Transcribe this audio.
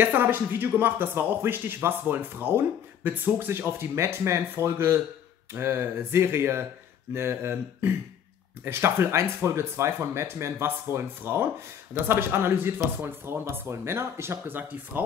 Gestern habe ich ein Video gemacht, das war auch wichtig, was wollen Frauen? Bezog sich auf die Mad Men-Folge, Serie, Staffel 1, Folge 2 von Mad Men, was wollen Frauen? Und das habe ich analysiert, was wollen Frauen, was wollen Männer. Ich habe gesagt, die Frau